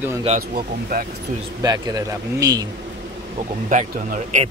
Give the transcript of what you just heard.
Doing, guys? Welcome back to this back at it. I mean, welcome back to another.